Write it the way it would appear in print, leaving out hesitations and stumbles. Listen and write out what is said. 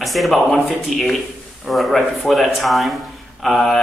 I stayed about 1:58 right before that time.